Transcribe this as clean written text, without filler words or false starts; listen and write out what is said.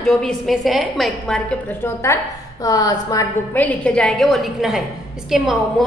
जो भी इसमें से है, मैं तुम्हारे के प्रश्नोत्तर स्मार्ट बुक में लिखे जाएंगे, वो लिखना है। इसके।